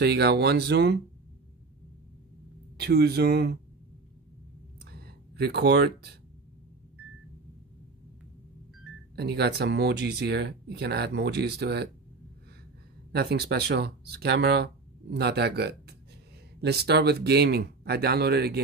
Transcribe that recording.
So you got one zoom, two zoom, record, and you got some emojis here. You can add emojis to it. Nothing special. This camera, not that good. Let's start with gaming. I downloaded a game.